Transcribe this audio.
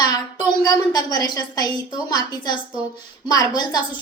टोंगा म्हणतात बऱ्याचशाच ताई, तो मातीचा असतो, मार्बलचा असू.